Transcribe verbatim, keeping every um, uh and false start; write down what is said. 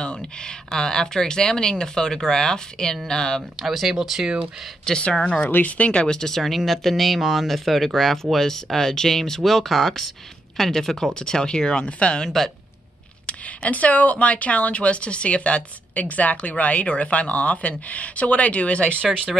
Uh, after examining the photograph, in um, I was able to discern, or at least think I was discerning, that the name on the photograph was uh, James Wilcox. Kind of difficult to tell here on the phone, but and so my challenge was to see if that's exactly right or if I'm off. And so what I do is I search the